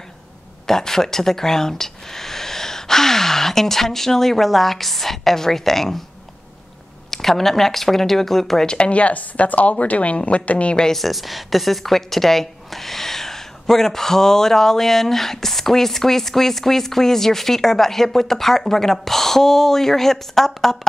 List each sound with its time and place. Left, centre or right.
0.7 s a woman's voice: centre
7.1 s a woman's voice: centre
8.6 s a woman's voice: left
11.0 s a woman's voice: centre